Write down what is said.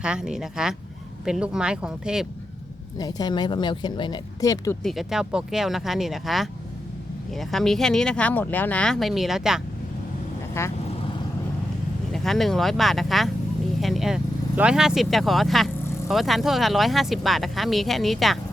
คะนี่นะคะ เป็นลูกไม้ของเทพ ไหนใช่ไหมป้าแมวเขียนไว้เนี่ยเทพจุติกับเจ้าปอแก้วนะคะ นี่นะคะ นี่นะคะ มีแค่นี้นะคะ หมดแล้วนะ ไม่มีแล้วจ้ะ นะคะ นี่นะคะ100 บาทนะคะ มีแค่นี้150จะขอค่ะ ขอประทานโทษค่ะ150 บาทนะคะ มีแค่นี้จ้ะ